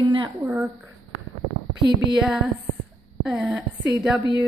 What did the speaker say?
Network, PBS, CW.